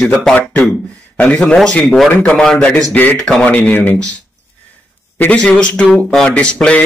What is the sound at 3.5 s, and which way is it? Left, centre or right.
Speech, centre.